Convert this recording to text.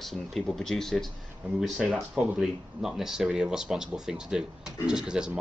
and people produce it, and we would say that's probably not necessarily a responsible thing to do, just because there's a